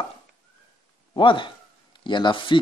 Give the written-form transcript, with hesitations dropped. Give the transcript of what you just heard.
واضح؟ يلا.